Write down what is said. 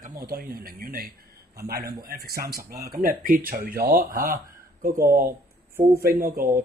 咁我當然寧願你啊買兩部 FX 30啦。咁你撇除咗嚇嗰個 full frame 嗰個。